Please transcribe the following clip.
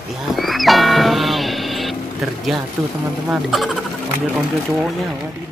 Lihat, wow, terjatuh teman-teman. Ondel-ondel cowoknya. Wadidaw.